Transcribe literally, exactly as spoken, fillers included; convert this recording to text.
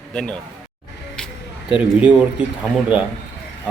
धन्यवाद. तर व्हिडिओवरती थांबून राहा.